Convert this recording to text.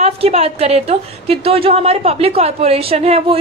की बात करें तो जो हमारे पब्लिक कॉरपोरेशन है वो।